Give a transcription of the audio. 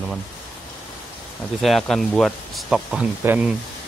Nanti saya akan buat stok konten.